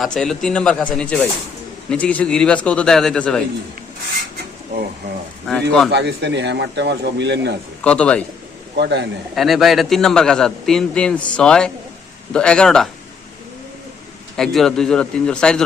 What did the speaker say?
আচ্ছা, এলো 3 নম্বর খাঁচা। নিচে ভাই, নিচে কিছু গিরিবাজ কবুতর দেখা যাইতেছে ভাই। ও হ্যাঁ। হ্যাঁ, কোন? পাকিস্তানি হ্যামার ট্যামার সব মিলেন না আছে। কত ভাই? কটা এনে? এনে ভাই এটা 3 নম্বর খাঁচা, 3 3 6 11টা, এক জোড়া, দুই জোড়া, তিন জোড়া, চার জোড়া।